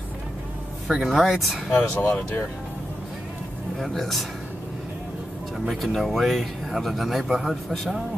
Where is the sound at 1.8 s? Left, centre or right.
Left.